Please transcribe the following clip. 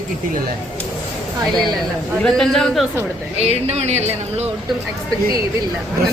കിട്ടിയില്ലല്ലേ? ഇല്ല ഇല്ല ഇല്ല. 25-ാമത്തെ ദിവസം ഇവിടുത്തെ. 7-ന്റെ മണിയല്ലേ, നമ്മൾ ഒട്ടും എക്സ്പെക്ട് ചെയ്തില്ല.